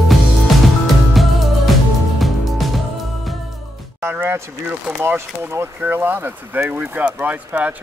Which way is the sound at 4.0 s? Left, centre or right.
Right.